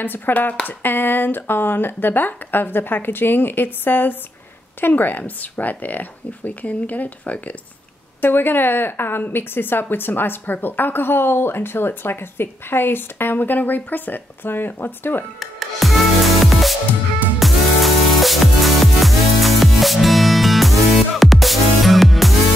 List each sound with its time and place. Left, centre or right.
0.0 s a woman's voice: left
8.2 s a woman's voice: left
15.3 s music: centre